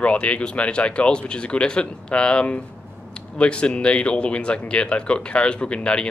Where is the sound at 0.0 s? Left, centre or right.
Left.